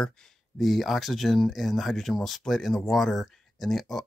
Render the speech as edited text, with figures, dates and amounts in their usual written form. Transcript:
The oxygen and the hydrogen will split in the water, and the